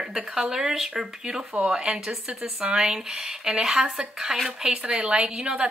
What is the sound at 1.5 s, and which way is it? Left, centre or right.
A woman's voice, right.